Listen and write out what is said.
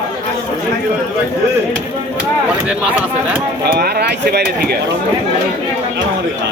মাছ আছে না? আর আইছে বাইরে থেকে।